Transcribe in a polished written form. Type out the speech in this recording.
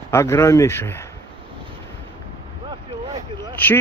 Огромнейшая.